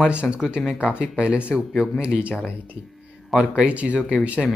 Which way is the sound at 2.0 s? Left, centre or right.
Right.